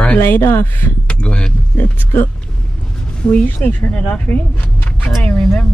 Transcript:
Right. Light off. Go ahead. Let's go. We usually turn it off, right? I don't even remember.